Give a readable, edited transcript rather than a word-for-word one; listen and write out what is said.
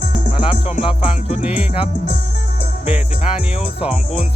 มารับชมรับฟังชุดนี้ครับ เบส 15 นิ้ว2คูณ